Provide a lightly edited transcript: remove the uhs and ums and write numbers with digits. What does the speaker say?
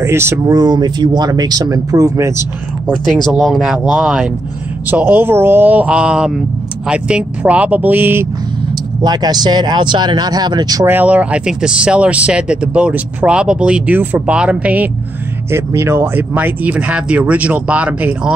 There is some room if you want to make some improvements or things along that line. So overall, I think probably, like I said, outside of not having a trailer, I think the seller said that the boat is probably due for bottom paint. It might even have the original bottom paint on.